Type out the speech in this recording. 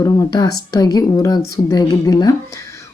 ಮಟ್ಟ ಅಷ್ಟಾಗಿ ಊರಾಗ ಸುದ್ದಿ ಆಗಿದ್ದಿಲ್ಲ.